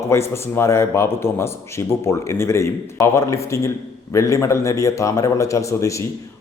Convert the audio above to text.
vice പ്രസിഡന്റുമാരായ Babu Thomas, Shibu Paul എന്നിവരെയും power ലിഫ്റ്റിംഗിൽ വെള്ളി മെഡൽ നേടിയ താമരവെള്ളച്ചാൽ സ്വദേശി